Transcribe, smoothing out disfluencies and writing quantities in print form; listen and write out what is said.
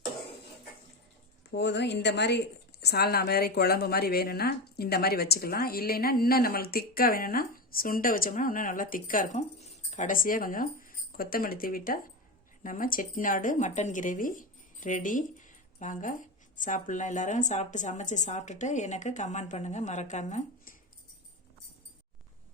போதும். இந்த மாதிரி சால்னா மாதிரி குழம்பு மாதிரி வேணும்னா இந்த மாதிரி வச்சுக்கலாம். இல்லைன்னா இன்னும் நம்மளுக்கு திக்காக வேணும்னா சுண்டை வச்சோம்னா இன்னும் நல்லா திக்காக இருக்கும். கடைசியாக கொஞ்சம் கொத்தமல்லி தூவிட்டால் நம்ம செட்டிநாடு mutton gravy ready. வாங்க சாப்பிட்லாம். எல்லோரும் சாப்பிட்டு சமைச்சு சாப்பிட்டுட்டு எனக்கு கமெண்ட் பண்ணுங்கள் மறக்காமல்.